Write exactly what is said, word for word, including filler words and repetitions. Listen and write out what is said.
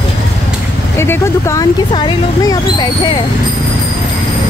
ये देखो दुकान के सारे लोग ना यहाँ पे बैठे हैं।